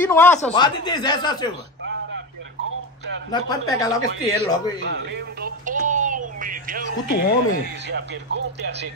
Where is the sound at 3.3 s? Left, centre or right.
Centre.